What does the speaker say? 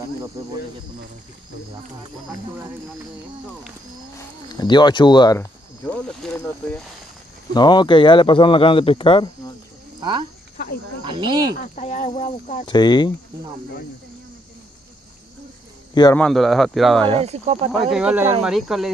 Dios, Sugar. Yo le quiero la tuya. No, que ya le pasaron la ganas de pescar. ¿Ah? ¿A mí? Hasta allá les voy a buscar. Sí. No, hombre. Y Armando la dejó tirada allá. El psicópata. Porque yo le al marisco le